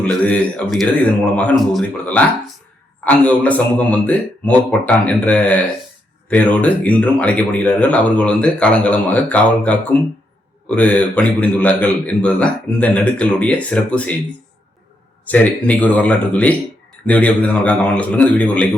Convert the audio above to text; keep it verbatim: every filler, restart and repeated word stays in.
உள்ளது அப்படிங்கிறது இதன் மூலமாக நம்ம உறுதிப்படுத்தலாம். அங்கே உள்ள சமூகம் வந்து மோர்பட்டான் என்ற பெயரோடு இன்றும் அழைக்கப்படுகிறார்கள். அவர்கள் வந்து காலங்காலமாக காவல் காக்கும் ஒரு பணிபுரிந்துள்ளார்கள் என்பதுதான் இந்த நடுக்கலுடைய சிறப்பு செய்தி. சரி, இன்னைக்கு ஒரு வரலாற்று துளி. இந்த வீடியோ எப்படி மறக்காம கமெண்ட்ல சொல்லுங்க. இந்த வீடியோ ஒரு லைக்.